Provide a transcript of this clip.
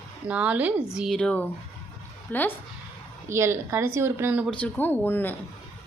4 0 plus L. கடைசி உறுப்பு கண்டுபிடிச்சிருக்கோம், 1.